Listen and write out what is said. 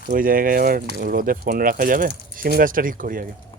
তো ওই জায়গায় আবার রোদে ফোন রাখা যাবে? শিম গাছটা ঠিক করি আগে।